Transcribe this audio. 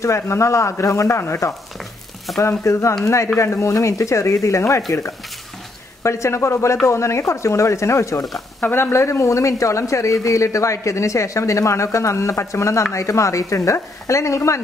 വരണം എന്നുള്ള ആഗ്രഹം കൊണ്ടാണ് കേട്ടോ. അപ്പോൾ നമുക്കിത് നന്നായിട്ട് 2-3 മിനിറ്റ് ചെറിയ രീതിയിലങ്ങ് വഴറ്റിയെടുക്കാം. വെളിച്ചെണ്ണ കുറവ് പോലെ തോന്നണമെങ്കിൽ കുറച്ചും കൂടെ വെളിച്ചെണ്ണ ഒഴിച്ചു കൊടുക്കാം. അപ്പോൾ നമ്മളൊരു 3 മിനിറ്റോളം ചെറിയ രീതിയിലിട്ട് വഴറ്റിയതിന് ശേഷം ഇതിന്റെ മണമൊക്കെ പച്ചമണം നന്നായിട്ട് മാറിയിട്ടുണ്ട്. അല്ലെങ്കിൽ നിങ്ങൾക്ക്